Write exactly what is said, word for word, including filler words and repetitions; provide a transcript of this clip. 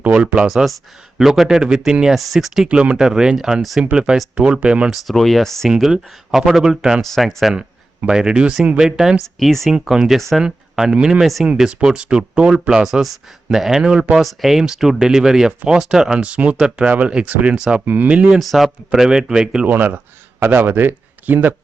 Toll plazas located within a sixty kilometer range and simplifies toll payments through a single affordable transaction. By reducing wait times, easing congestion, and minimizing disputes to toll plazas, the annual pass aims to deliver a faster and smoother travel experience of millions of private vehicle owners. அதாவது இந்த.